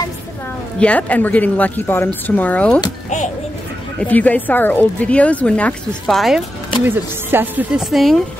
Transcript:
Yep, and we're getting Lucky Bottoms tomorrow. If you guys saw our old videos when Max was 5, he was obsessed with this thing.